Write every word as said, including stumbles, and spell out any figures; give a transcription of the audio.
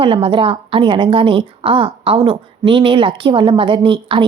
వాళ్ళ మదరా అని అనగానే, ఆ అవును, నేనే లక్కీ వాళ్ళ మదర్ని అని.